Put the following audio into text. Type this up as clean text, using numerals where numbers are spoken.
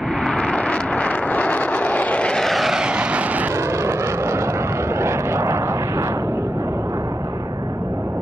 (no speech)